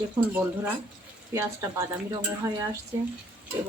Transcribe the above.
দেখুন বন্ধুরা, পেঁয়াজটা বাদামি রঙের হয়ে আসছে।